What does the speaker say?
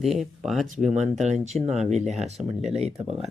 ते पाच विमानतळांची नावे लिहा असं म्हणलेलं आहे इथं बघा.